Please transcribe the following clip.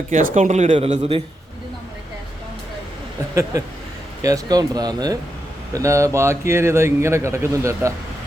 Cash കൗണ്ടറിൽ ഇവിടെ വരല്ലേ സുധി? ക്യാഷ് കൗണ്ടറാണ്. പിന്നെ ബാക്കി ഏരിയ ഇതാ ഇങ്ങനെ കിടക്കുന്നുണ്ട് കേട്ടാ.